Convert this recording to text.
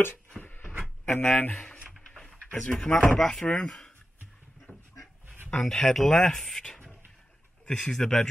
And then as we come out of the bathroom and head left, this is the bedroom.